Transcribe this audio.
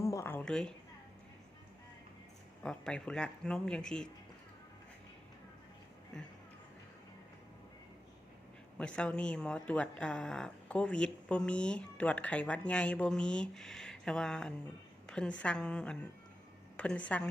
บ่เอาเลย ออกไปพู้นละ นมจั่งซี้ มื้อเช้านี้หมอตรวจโควิดบ่มี ตรวจไข้หวัดใหญ่บ่มี แต่ว่าเพิ่นสั่ง